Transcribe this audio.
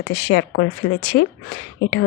Share করে ফেলেছি। এটা।